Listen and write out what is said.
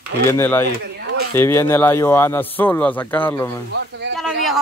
Y viene la Joana solo a sacarlo, man. Ya lo viejo.